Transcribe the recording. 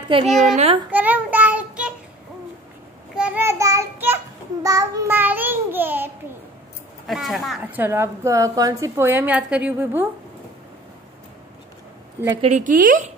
करी हो ना? करम डाल के बाबा मारेंगे फिर। अच्छा चलो, अब कौन सी पोयम याद करी हो बेबू? लकड़ी की।